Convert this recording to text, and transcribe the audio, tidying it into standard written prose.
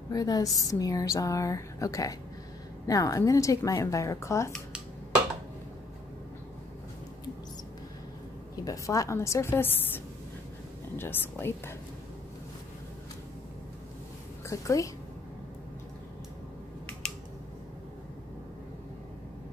Where those smears are. Okay, now I'm going to take my EnviroCloth. Oops. Keep it flat on the surface and just wipe quickly.